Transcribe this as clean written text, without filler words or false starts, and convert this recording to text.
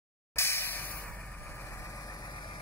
(no speech)